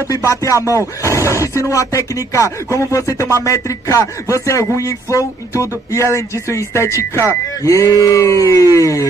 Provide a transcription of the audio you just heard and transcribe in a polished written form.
Me bater a mão. Eu te ensino a técnica, como você tem uma métrica. Você é ruim em flow, em tudo, e além disso em estética. Yeah.